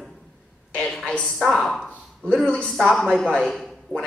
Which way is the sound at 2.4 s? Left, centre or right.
Centre.